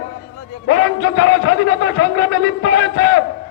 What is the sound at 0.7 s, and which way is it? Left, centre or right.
A man's voice, left.